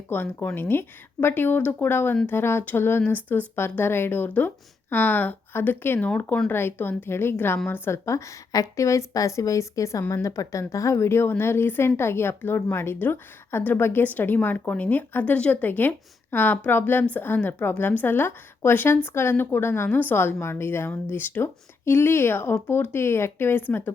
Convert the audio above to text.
ಅಂದ್ಕೊಂಡಿನಿ. But ಇವ್ರದ್ದು ಕೂಡ ಒಂಥರ ಚಲೋ ಅನ್ನಿಸ್ತು ಸ್ಪರ್ಧಾ ರೈಡ್ ಅವ್ರದ್ದು. ಅದಕ್ಕೆ ನೋಡ್ಕೊಂಡ್ರಾಯ್ತು ಅಂಥೇಳಿ ಗ್ರಾಮರ್ ಸ್ವಲ್ಪ ಆ್ಯಕ್ಟಿವೈಸ್ ಪ್ಯಾಸಿವೈಸ್ಗೆ ಸಂಬಂಧಪಟ್ಟಂತಹ ವಿಡಿಯೋವನ್ನು ರೀಸೆಂಟಾಗಿ ಅಪ್ಲೋಡ್ ಮಾಡಿದರು. ಅದ್ರ ಬಗ್ಗೆ ಸ್ಟಡಿ ಮಾಡ್ಕೊಂಡಿನಿ. ಅದ್ರ ಜೊತೆಗೆ ಪ್ರಾಬ್ಲಮ್ಸ್ ಅಂದರೆ ಪ್ರಾಬ್ಲಮ್ಸ್ ಅಲ್ಲ, ಕ್ವಶನ್ಸ್ಗಳನ್ನು ಕೂಡ ನಾನು ಸಾಲ್ವ್ ಮಾಡಿದೆ ಒಂದಿಷ್ಟು. ಇಲ್ಲಿ ಪೂರ್ತಿ ಆ್ಯಕ್ಟಿವೈಸ್ ಮತ್ತು.